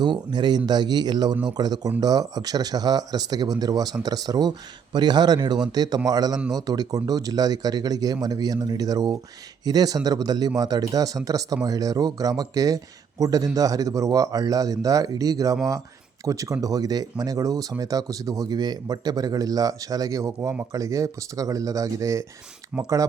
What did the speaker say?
ನೆರೆಯಿಂದಾಗಿ ಎಲ್ಲವನ್ನೂ ಕಳೆದುಕೊಂಡ ಅಕ್ಷರಶಃ ರಸ್ತೆಗೆ ಬಂದಿರುವ ಸಂತ್ರಸ್ತರು ಪರಿಹಾರ ನೀಡುವಂತೆ ತಮ್ಮ ಅಳಲನ್ನು ತೋಡಿಕೊಂಡು ಜಿಲ್ಲಾಧಿಕಾರಿಗಳಿಗೆ ಮನವಿಯನ್ನು ನೀಡಿದರು. ಇದೇ ಸಂದರ್ಭದಲ್ಲಿ ಮಾತಾಡಿದ ಸಂತ್ರಸ್ತ ಮಹಿಳೆಯರು, ಗ್ರಾಮಕ್ಕೆ ಗುಡ್ಡದಿಂದ ಹರಿದು ಬರುವ ಹಳ್ಳದಿಂದ ಇಡೀ ಗ್ರಾಮ ಕೊಚ್ಚಿಕೊಂಡು ಹೋಗಿದೆ. ಮನೆಗಳು ಸಮೇತ ಕುಸಿದು ಹೋಗಿವೆ. ಬಟ್ಟೆ ಬರೆಗಳಿಲ್ಲ. ಶಾಲೆಗೆ ಹೋಗುವ ಮಕ್ಕಳಿಗೆ ಪುಸ್ತಕಗಳಿಲ್ಲದಾಗಿದೆ. ಮಕ್ಕಳ.